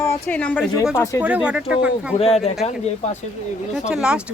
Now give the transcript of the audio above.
আছে, এই নাম্বারে যোগাযোগ করে অর্ডারটা কনফার্ম ঘুরে দেখান যে পাশের এগুলো হচ্ছে লাস্ট।